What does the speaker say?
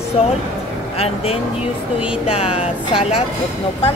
Salt, and then used to eat a salad of nopal.